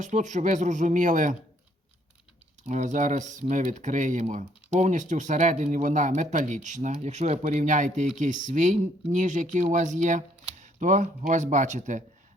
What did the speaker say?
Тут, щоб ви зрозуміли, зараз ми відкриємо. Повністю всередині вона металічна. Якщо ви порівняєте якийсь свій ніж, який у вас є, то ось бачите.